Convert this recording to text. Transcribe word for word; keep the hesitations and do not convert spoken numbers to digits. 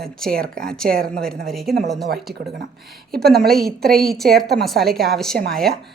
ചേർക്ക ചേർന്ന് വരുന്നവരേക്ക് നമ്മളൊന്ന് വഴറ്റി കൊടുക്കണം. ഇപ്പം നമ്മൾ ഇത്രയും ഈ ചേർത്ത മസാലയ്ക്ക് ആവശ്യമായ